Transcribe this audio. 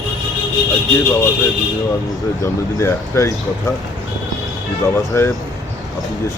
আজকে বাবা সাহেব ভীমরাও আম্বেদকরের জন্মদিনে একটাই কথা যে বাবা সাহেব, আপনি যে